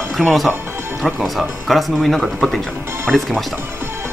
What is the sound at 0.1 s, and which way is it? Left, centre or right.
Speech, centre.